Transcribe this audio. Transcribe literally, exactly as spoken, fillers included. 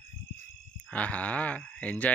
ఆహా, ఎంజాయ్.